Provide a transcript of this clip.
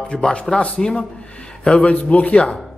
De baixo para cima, ela vai desbloquear.